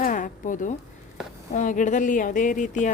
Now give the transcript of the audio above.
ಹಾಕ್ಬೋದು. ಗಿಡದಲ್ಲಿ ಯಾವುದೇ ರೀತಿಯ.